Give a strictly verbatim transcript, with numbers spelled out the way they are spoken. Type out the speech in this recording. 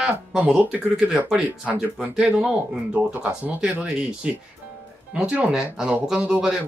まあ、戻ってくるけど、やっぱりさんじゅっぷん程度の運動とかその程度でいいし、もちろんね、あの、他の動画で